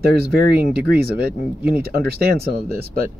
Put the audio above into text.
There's varying degrees of it, and you need to understand some of this, but